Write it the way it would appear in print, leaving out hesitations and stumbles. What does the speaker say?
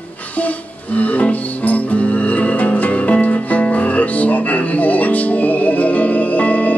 Bésame, bésame mucho.